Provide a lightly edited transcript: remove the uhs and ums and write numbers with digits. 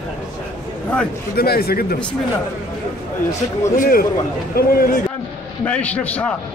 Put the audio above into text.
هاي قدم عيسى قدم. بسم الله. ماهيش نفسها.